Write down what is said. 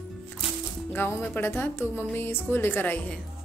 गांव में पड़ा था तो मम्मी इसको लेकर आई है।